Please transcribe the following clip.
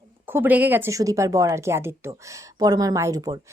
খুব রেগে গেছে সুদীপার বর আর কি আদিত্য, পরমার মায়ের উপর।